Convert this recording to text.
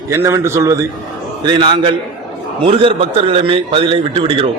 என்னவென்று சொல்வது? இதை நாங்கள் முருகர் பக்தர்களிடமே பதிலை விட்டுவிடுகிறோம்.